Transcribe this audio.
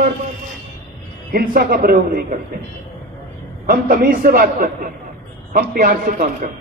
हिंसा का प्रयोग नहीं करते हैं, हम तमीज से बात करते हैं, हम प्यार से काम करते हैं।